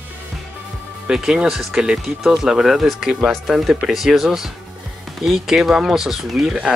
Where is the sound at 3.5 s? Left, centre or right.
Centre.